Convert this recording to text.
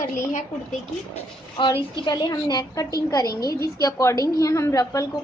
कर ली है कुर्ते की और इसकी पहले हम नेक कटिंग करेंगे, जिसके अकॉर्डिंग ही हम रफल को।